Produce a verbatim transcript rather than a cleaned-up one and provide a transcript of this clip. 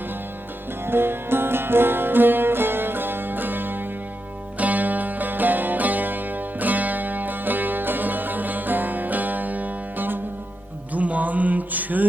Duman.